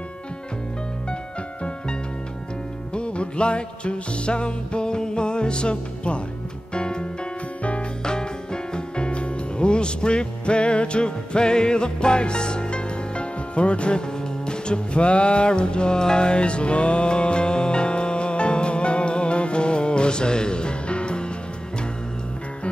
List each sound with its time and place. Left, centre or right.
2.9 s music: left